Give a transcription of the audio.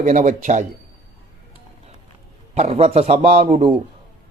వినవచ్చాయి. పర్వత సమానుడు.